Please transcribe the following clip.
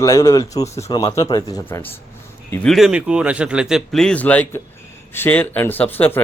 లైవ్లో వెళ్ళి చూసి తీసుకుని మాత్రమే ప్రయత్నించండి ఫ్రెండ్స్. ఈ వీడియో మీకు నచ్చినట్లయితే please like, share and subscribe.